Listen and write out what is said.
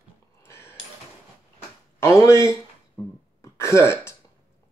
Only cut.